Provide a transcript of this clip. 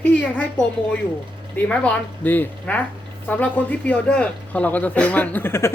พี่ยังให้ promo อยู่ ดีไหมบอล ดี นะสำหรับคนที่ pre-order เพราะเราก็จะซื้อมั่ง